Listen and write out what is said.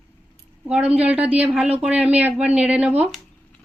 গরম জলটা দিয়ে ভালো করে আমি একবার নেড়ে নেব।